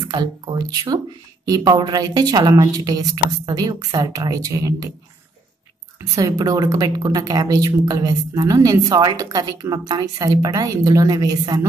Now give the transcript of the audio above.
కలుపుకోవచ్చు. ఈ పౌడర్ అయితే చాలా మంచి టేస్ట్ వస్తుంది, ఒకసారి ట్రై చేయండి. సో ఇప్పుడు ఉడకబెట్టుకున్న క్యాబేజ్ ముక్కలు వేస్తున్నాను. నేను సాల్ట్ కర్రీకి మొత్తానికి సరిపడా ఇందులోనే వేసాను.